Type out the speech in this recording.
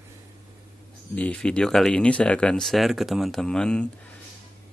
Di video kali ini saya akan share ke teman-teman.